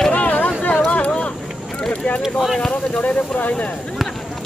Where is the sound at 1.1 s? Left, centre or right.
Left.